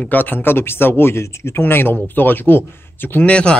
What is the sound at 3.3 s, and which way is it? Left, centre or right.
Speech, centre.